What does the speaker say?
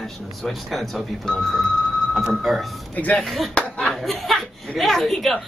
So I just kind of tell people I'm from Earth. Exactly. There you go.